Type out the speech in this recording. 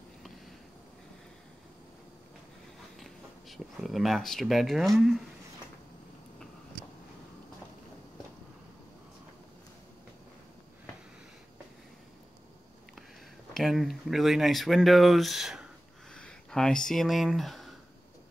So for the master bedroom. Again, really nice windows, high ceiling.